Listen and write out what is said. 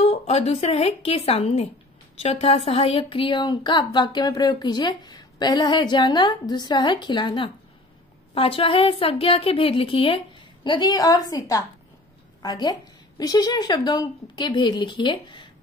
और दूसरा है के सामने। चौथा, सहायक क्रियाओं का वाक्य में प्रयोग कीजिए। पहला है जाना, दूसरा है खिलाना। पांचवा है संज्ञा के भेद लिखिए, नदी और सीता। आगे विशेषण शब्दों के भेद लिखिए।